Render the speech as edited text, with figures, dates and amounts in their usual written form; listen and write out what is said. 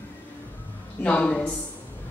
Numbness.